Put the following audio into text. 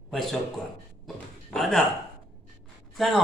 Questo qua. Guardate. Se no.